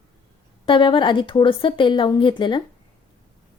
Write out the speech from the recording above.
तव्यावर आधी थोडंसं तेल लावून घेतलेलं.